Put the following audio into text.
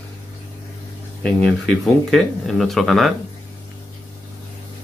En el Fishbunker, en nuestro canal.